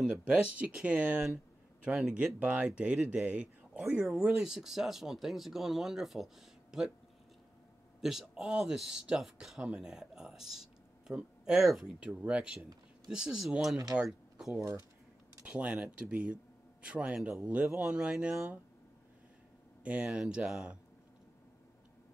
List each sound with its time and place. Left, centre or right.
0.2 s speech: centre
8.0 s speech: centre
11.9 s speech: centre
15.4 s speech: centre
19.8 s speech: centre